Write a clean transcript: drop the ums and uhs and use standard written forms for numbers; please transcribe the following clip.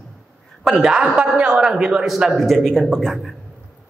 Pendapatnya orang di luar Islam dijadikan pegangan.